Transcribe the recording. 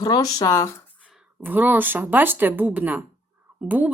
Грошах. В грошах. Бачите, бубна.